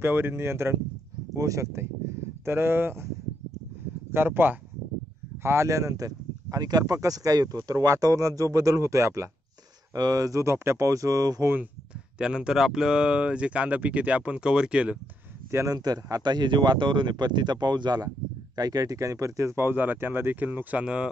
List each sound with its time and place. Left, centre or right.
0.0 s speech: right
4.1 s speech: right
9.9 s speech: right
11.4 s speech: right
12.2 s speech: centre
15.5 s speech: right; by 21.1 s centre